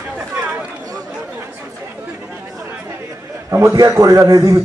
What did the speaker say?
Na mũtige kũrĩra nĩ.